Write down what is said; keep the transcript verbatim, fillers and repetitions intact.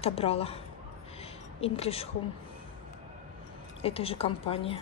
Брала English Home. Этой же компании.